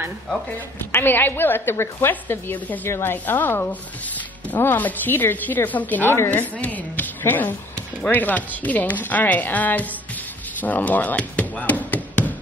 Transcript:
Okay. I mean, I will at the request of you because you're like, oh, I'm a cheater, cheater, pumpkin eater. I'm just saying. Okay, worried about cheating. All right, just a little more like. Wow.